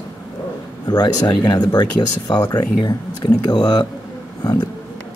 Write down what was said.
The right side, you're going to have the brachiocephalic right here. It's going to go up on the